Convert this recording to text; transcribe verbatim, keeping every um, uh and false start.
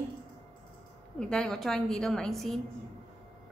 Người ta có cho anh gì đâu mà anh xin.